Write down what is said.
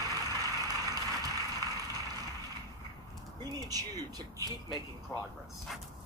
We need you to keep making progress.